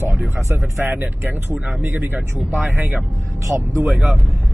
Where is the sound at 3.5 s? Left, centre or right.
Right.